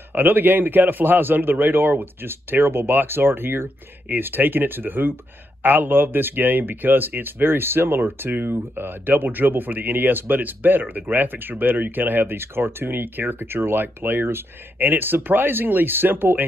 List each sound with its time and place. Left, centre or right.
0.1 s speech: right